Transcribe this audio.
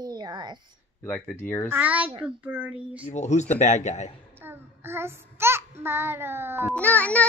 Yes. You like the deers? I like the birdies. Evil. Who's the bad guy? Her stepmother. No,